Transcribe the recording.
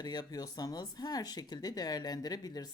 Yapıyorsanız her şekilde değerlendirebilirsiniz.